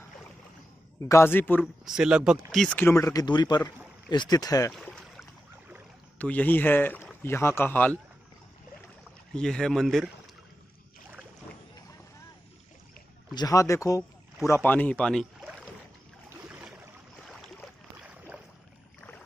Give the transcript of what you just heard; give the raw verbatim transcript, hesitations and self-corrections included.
गाजीपुर से लगभग तीस किलोमीटर की दूरी पर स्थित है। तो यही है यहाँ का हाल। ये है मंदिर, जहाँ देखो पूरा पानी ही पानी।